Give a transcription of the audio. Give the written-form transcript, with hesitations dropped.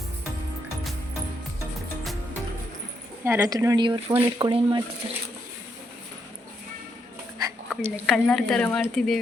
ಯಾರಾದರೂ ನೋಡಿ, ಇವರು ಫೋನ್ ಇಟ್ಕೊಂಡು ಏನು ಮಾಡ್ತಿದ್ದಾರೆ? ಒಳ್ಳೆ ಕಳ್ಳರ ಥರ ಮಾಡ್ತಿದ್ದೇವೆ.